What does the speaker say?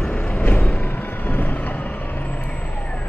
(no speech)